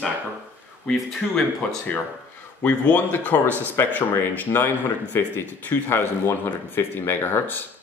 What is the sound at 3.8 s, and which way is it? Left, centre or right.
Speech, left.